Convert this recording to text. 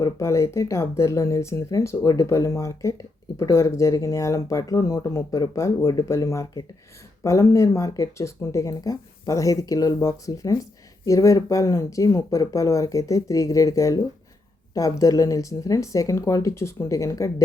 రూపాయలు అయితే టాప్ ధరలో నిలిచింది ఫ్రెండ్స్. వడ్డిపల్లి మార్కెట్ ఇప్పటి వరకు జరిగిన ఏలంపాట్లో 130 రూపాయలు వడ్డిపల్లి మార్కెట్. పలమనేరు మార్కెట్ చూసుకుంటే కనుక 15 కిలోల బాక్సులు ఫ్రెండ్స్, 20 రూపాయల నుంచి 30 రూపాయల వరకు అయితే 3 గ్రేడ్ కాయలు టాప్ ధరలో నిలిచింది friends. Second quality చూసుకుంటే కనుక.